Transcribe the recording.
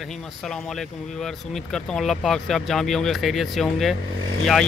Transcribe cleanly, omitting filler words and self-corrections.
अस्सलाम वालेकुम व्यूअर्स, उम्मीद करता हूँ अल्लाह पाक से आप जहाँ भी होंगे खैरियत से होंगे। या।